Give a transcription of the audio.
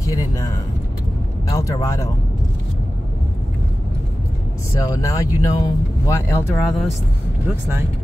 Here in El Dorado. So now you know what El Dorado looks like.